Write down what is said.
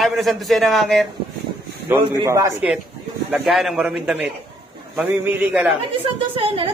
Kami ng Sandosena hanger. Laundry basket. Lagyan ng maraming damit. Mamimili ka lang. Bakit isang dosena?